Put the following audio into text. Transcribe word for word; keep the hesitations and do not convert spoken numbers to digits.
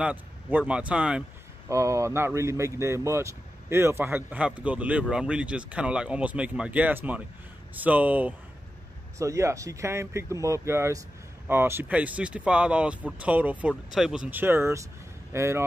Not worth my time, uh, not really making that much if I ha have to go deliver. I'm really just kind of like almost making my gas money. So, so yeah, she came, picked them up, guys. Uh, she paid sixty-five dollars for total for the tables and chairs, and uh,